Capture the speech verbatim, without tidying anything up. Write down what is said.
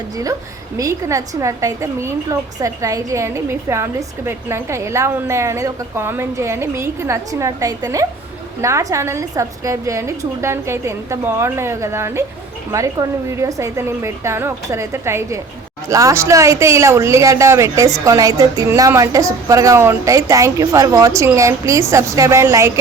బజ్జీలు మీకు నచ్చినట్టయితే మీ ఇంట్లో ఒకసారి ట్రై చేయండి. మీ ఫ్యామిలీస్కి పెట్టినాక ఎలా ఉన్నాయనేది ఒక కామెంట్ చేయండి. మీకు నచ్చినట్టయితేనే నా ఛానల్ని సబ్స్క్రైబ్ చేయండి. చూడ్డానికి అయితే ఎంత బాగున్నాయో కదా అండి. మరికొన్ని వీడియోస్ అయితే నేను పెట్టాను, ఒకసారి అయితే ట్రై చేయండి. లాస్ట్లో అయితే ఇలా ఉల్లిగడ్డ పెట్టేసుకొని అయితే తిన్నామంటే సూపర్గా ఉంటాయి. Thank you for watching and please subscribe and like.